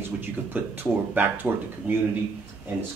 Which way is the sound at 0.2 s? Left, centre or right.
Right.